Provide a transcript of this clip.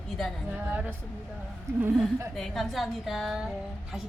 2단 아니고요. 네, 알았습니다. 네, 감사합니다. 네. 다시.